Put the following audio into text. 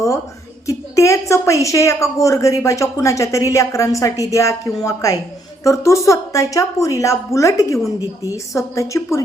की तेच पैसे एका गोरगरिबाच्या कुणाच्या तरी लेकरांसाठी द्या किंवा काय, तर तू स्वतःच्या पुरीला बुलट घेऊन देती, स्वतःची पुरगी.